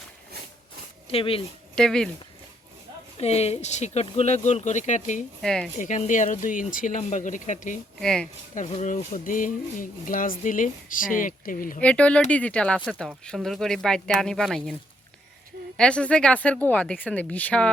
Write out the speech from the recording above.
Table. Table. এই শিকটগুলো গোল করে কাটি। এখান দিয়ে আরো 2 ইঞ্চি লম্বা করে কাটি। তারপরে উপর দিয়ে গ্লাস দিলে সে এক টেবিল হবে। এটা হলো ডিজিটাল আছে তো, সুন্দর করে বাড়িতে আনি বানাইয়েন। এসেছে গাছের গোয়া দেখছেন বিশাল।